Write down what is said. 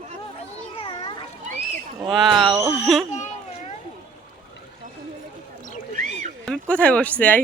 Wow, কোথায় বসছে?